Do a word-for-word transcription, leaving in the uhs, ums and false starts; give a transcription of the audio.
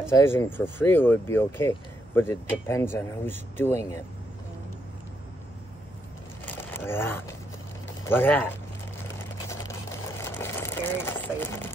Advertising for free would be okay, but it depends on who's doing it. Look at that. Look at that. Very exciting.